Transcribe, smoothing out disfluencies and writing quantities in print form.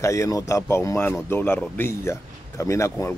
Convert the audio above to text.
Calle no tapa humano, dobla rodilla, camina con el